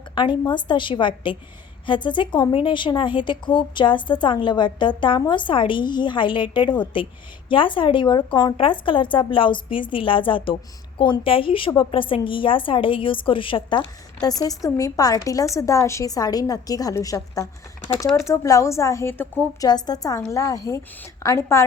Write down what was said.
आणि मस्त अशी वाटते. ह्याचं जे कॉम्बिनेशन आहे ते खूप जास्त चांगलं वाटतं, त्यामुळं साडी ही हायलायटेड होते. या साडीवर कॉन्ट्रास्ट कलरचा ब्लाऊज पीस दिला जातो. कोणत्याही शुभप्रसंगी या साड्या यूज करू शकता. तसेच तुम्ही पार्टीलासुद्धा अशी साडी नक्की घालू शकता. ह्याच्यावर जो ब्लाऊज आहे तो खूप जास्त चांगला आहे आणि.